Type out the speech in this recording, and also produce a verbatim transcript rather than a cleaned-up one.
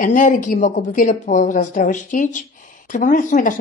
Energii mogłoby wiele pozazdrościć. Przypominam sobie naszym